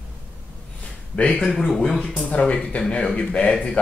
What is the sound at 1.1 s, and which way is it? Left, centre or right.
Speech, left.